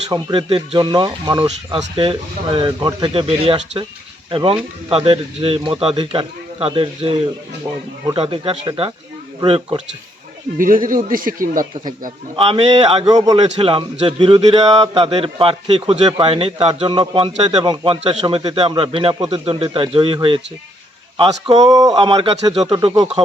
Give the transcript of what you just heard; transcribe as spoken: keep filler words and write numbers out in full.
সম্প্রীতির জন্য মানুষ আজকে এ, ঘর থেকে বেরিয়ে আসছে এবং তাদের যে মতাধিকার, তাদের যে ভ- ভোটাধিকার সেটা প্রয়োগ করছে। বিরোধীদের উদ্দেশ্যে কি বার্তা থাকবে আপনার? আমি আগেও বলেছিলাম যে বিরোধীরা তাদের প্রার্থী খুঁজে পায়নি, তার জন্য পঞ্চায়েত এবং পঞ্চায়েত সমিতিতে আমরা বিনা প্রতিদ্বন্দ্বিতায় জয়ী হয়েছি। আজকেও আমার কাছে যতটুকু খবর।